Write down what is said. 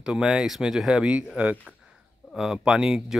तो मैं इसमें जो है अभी पानी जो।